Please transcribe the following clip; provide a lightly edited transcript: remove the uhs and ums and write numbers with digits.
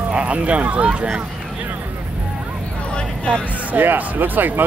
I'm going for a drink. That's so Yeah, it looks like most.